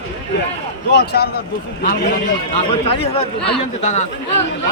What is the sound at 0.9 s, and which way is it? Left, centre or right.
Speech, left.